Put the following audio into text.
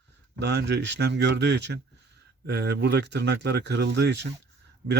Daha önce işlem gördüğü için buradaki tırnakları kırıldığı için.